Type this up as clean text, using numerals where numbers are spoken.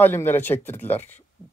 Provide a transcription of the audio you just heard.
Alimlere çektirdiler.